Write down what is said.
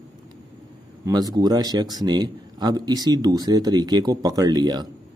मज़कूरा शख्स ने अब इसी दूसरे तरीके को पकड़ लिया।